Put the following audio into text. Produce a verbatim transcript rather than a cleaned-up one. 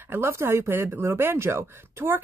I love to how you play the little banjo. Twerk.